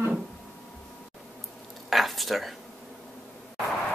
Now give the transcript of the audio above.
After.